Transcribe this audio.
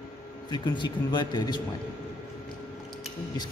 Frequency converter, this one. Okay, this.